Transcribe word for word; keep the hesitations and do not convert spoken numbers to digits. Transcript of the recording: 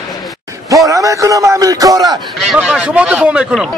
پاره می‌کنم امریکا را. من شما دفاع می‌کنم.